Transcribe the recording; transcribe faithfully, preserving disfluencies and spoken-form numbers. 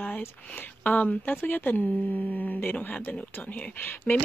Guys, um, let's look at the, they don't have the notes on here. Maybe.